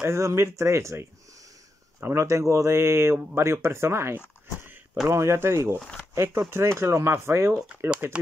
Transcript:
Es de 2013. También lo tengo de varios personajes. Pero vamos, ya te digo, estos tres son los más feos, los que estoy.